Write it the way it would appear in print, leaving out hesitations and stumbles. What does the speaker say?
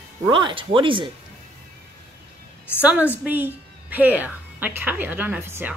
Right, what is it? Somersby Pear. Okay, I don't know if it's